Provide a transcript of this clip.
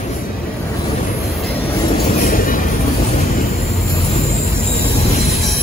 (no speech)